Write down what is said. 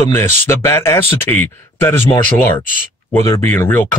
The badassity that is martial arts, whether it be in real